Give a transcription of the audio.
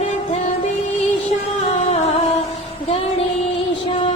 रथवेशा Ganesha.